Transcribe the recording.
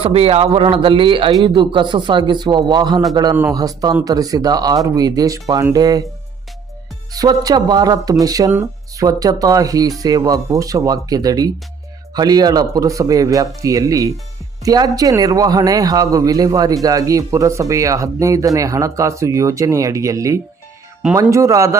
ಪುರಸಭೆಯ ಆವರಣದಲ್ಲಿ ಐದು ಕಸ ಸಾಗಿಸುವ ವಾಹನಗಳನ್ನು ಹಸ್ತಾಂತರಿಸಿದ ಆರ್.ವಿ. ದೇಶಪಾಂಡೆ. ಸ್ವಚ್ಛ ಭಾರತ್ ಮಿಷನ್, ಸ್ವಚ್ಛತಾ ಹಿ ಸೇವಾ ಘೋಷವಾಕ್ಯದಡಿ ಹಳಿಯಾಳ ಪುರಸಭೆಯ ವ್ಯಾಪ್ತಿಯಲ್ಲಿ ತ್ಯಾಜ್ಯ ನಿರ್ವಹಣೆ ಹಾಗೂ ವಿಲೇವಾರಿಗಾಗಿ ಪುರಸಭೆಯ 15ನೇ ಹಣಕಾಸು ಯೋಜನೆಯಡಿಯಲ್ಲಿ ಮಂಜೂರಾದ.